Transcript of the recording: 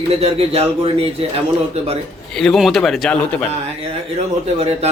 সিগনেচারকে জাল করে নিয়েছে, এমনও হতে পারে। এরকম হতে পারে, জাল হতে পারে। হ্যাঁ, এরকম হতে পারে।